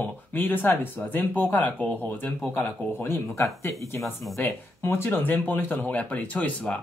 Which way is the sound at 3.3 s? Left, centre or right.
Left.